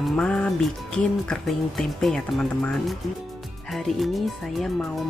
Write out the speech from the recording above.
Bikin kering tempe ya teman-teman. Hari ini saya mau